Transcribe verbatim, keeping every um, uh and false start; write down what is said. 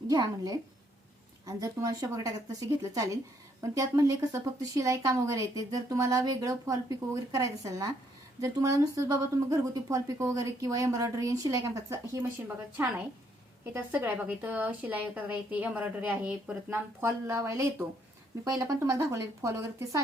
घ्या म्हणले. आणि जर तुम्हाला शॉप वगैरे टाकायचं तसे घेतलं चालेल, पण त्यात म्हणले कसं फक्त शिलाई काम वगैरे येते. जर तुम्हाला वेगळं फॉल पिको वगैरे करायचं असेल ना, जर तुम्हाला नुसतंच बाबा तुम्ही घरगुती फॉल पिको वगैरे किंवा एम्ब्रॉयडरी आणि शिलाई काम करायचं, हे मशीन बघा छान आहे. हे तर सगळं आहे बघा, इथं शिलाई करायला येते, एम्ब्रॉयडरी आहे, परत ना फॉल लावायला येतो. मी पहिला पण तुम्हाला दाखवले फॉल वगैरे ते.